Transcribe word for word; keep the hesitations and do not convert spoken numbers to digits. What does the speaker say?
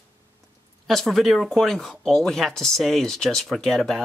As for video recording, all we have to say is just forget about